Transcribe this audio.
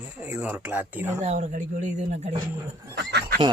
இது ஒரு கிளாத்தி தான். அவரை கடிக்க விட இது நான் கடிக்க முடியும்.